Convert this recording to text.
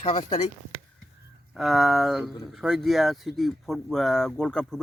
27 তারিখ Shahid Zia city gold cup football.